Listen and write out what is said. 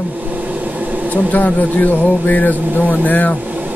Sometimes I'll do the whole bait as I'm doing now.